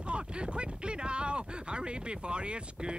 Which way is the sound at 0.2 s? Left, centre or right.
Right.